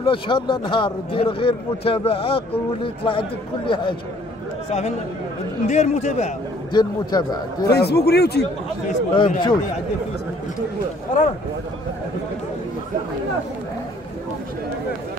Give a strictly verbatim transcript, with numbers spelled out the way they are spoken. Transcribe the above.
لا شهر لا نهار، دير غير متابعه واللي يطلع عندك كل حاجة. صافي ندير متابعه. دير متابعه، دير فيسبوك واليوتيوب. فيسبوك آه، بجوج. فيسبوك.